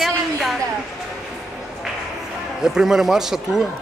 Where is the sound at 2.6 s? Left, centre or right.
Centre.